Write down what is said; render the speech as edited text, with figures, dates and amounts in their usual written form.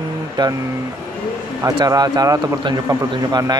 dan acara-acara atau pertunjukan-pertunjukan. Nah,